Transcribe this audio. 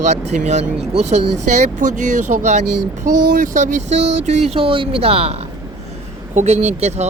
같으면 이곳은 셀프 주유소가 아닌 풀 서비스 주유소입니다. 고객님께서